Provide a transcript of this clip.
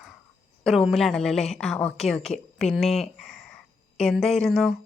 റൂമിലാണല്ലോ അല്ലേ? ആ, okay okay. പിന്നെ എന്തായിരുന്നു?